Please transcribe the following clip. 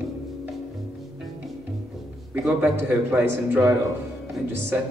We got back to her place and dried off, and just sat